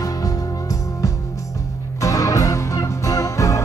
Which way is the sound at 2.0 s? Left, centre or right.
Left.